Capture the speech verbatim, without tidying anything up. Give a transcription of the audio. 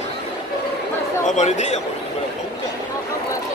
Ja, var det det jag var ute och började plocka?